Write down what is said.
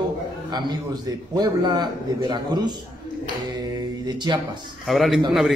Amigos de Puebla, de Veracruz y de Chiapas. Habrá una.